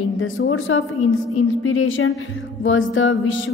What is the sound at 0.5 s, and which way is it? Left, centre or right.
A woman's voice, left.